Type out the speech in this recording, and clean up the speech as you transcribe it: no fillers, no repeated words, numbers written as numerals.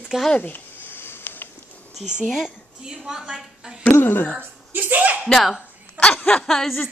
It's got to be. Do you see it? Do you want like a hammer? You see it? No. I was just.